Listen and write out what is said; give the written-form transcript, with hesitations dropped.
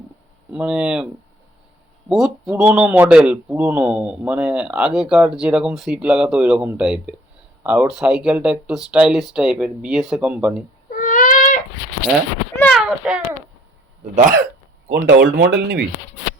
মানে বহুত পুরনো মডেল, পুরনো মানে আগেকার যেরকম সিট লাগাতো ওই রকম টাইপের। আর ওর সাইকেলটা একটু স্টাইলিশ টাইপের, বিএসএ কোম্পানি। হ্যাঁ। না, ওটা না। দা, কোনটা ওল্ড মডেল নিবি?